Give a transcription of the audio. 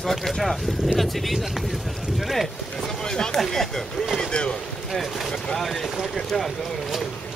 Svaka čast. Jedan cilindar nije Če ne? Ne samo jedan cilindar, drugi ni dela. E, ajde, svaka čast, dobro, vozi.